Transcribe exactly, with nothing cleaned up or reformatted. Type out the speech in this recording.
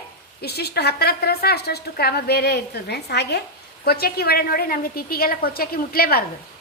ಇಷ್ಟಿಷ್ಟು ಹತ್ರ ಹತ್ರ ಸಹ ಅಷ್ಟಷ್ಟು ಕ್ರಮ ಬೇರೆ ಇರ್ತದೆ ಫ್ರೆಂಡ್ಸ್. ಹಾಗೆ ಕೊಚ್ಚಕ್ಕಿ ವಡೆ ನೋಡಿ, ನಮಗೆ ತಿಥಿಗೆಲ್ಲ ಕೊಚ್ಚಕ್ಕಿ ಮುಟ್ಲೇಬಾರ್ದು.